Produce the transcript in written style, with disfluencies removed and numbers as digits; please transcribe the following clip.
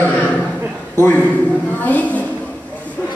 Huyu.